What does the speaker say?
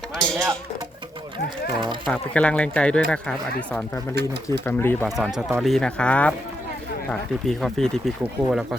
มาอีกแล้ว ก็ฝากเป็นกำลังแรงใจด้วยนะครับอดิศรแฟมิลี่นุกกี้แฟมิลี่บอสอนสตอรี่นะครับ ฝาก TP Coffee TP Coco แล้วก็